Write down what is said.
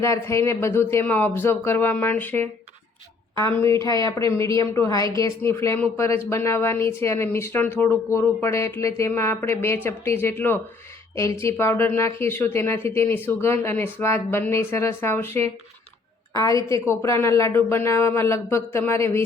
થઈને બધું તેમાં ઓબ્ઝર્વ કરવા માંડશે. આ મીઠાઈ આપણે medium two high ગેસની ફ્લેમ ઉપર જ બનાવવાની છે અને મિશ્રણ થોડું કોરું પડે એટલે તેમાં આપણે 2 ચપટી જેટલો એલચી પાવડર નાખીશું. તેનાથી તેની સુગંધ અને સ્વાદ બંને સરસ આવશે. આ રીતે કોપરાના લાડુ બનાવવામાં લગભગ તમારે 20